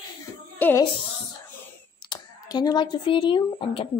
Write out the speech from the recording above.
is, can you like the video and get